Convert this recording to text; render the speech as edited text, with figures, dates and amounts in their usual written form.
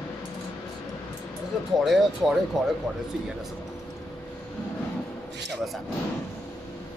这是搞的最严的时候，下边三个。